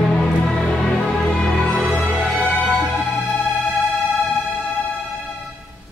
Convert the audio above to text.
(no speech)